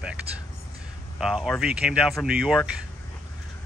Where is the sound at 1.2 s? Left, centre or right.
Centre.